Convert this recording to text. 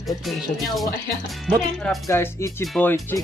Ba't yung isa dito? What up guys, it's your boy Chick.